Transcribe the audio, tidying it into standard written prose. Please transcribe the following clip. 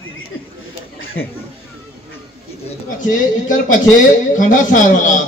पछे इकर पछे खंडा सार वाला।